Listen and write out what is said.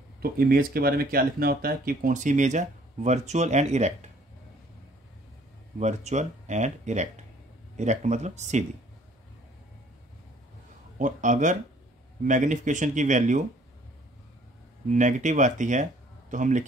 तो इमेज के बारे में क्या लिखना होता है कि कौन सी इमेज है, virtual and erect, virtual and erect, erect मतलब सीधी। और अगर मैग्निफिकेशन की वैल्यू नेगेटिव आती है तो हम लिखेंगे।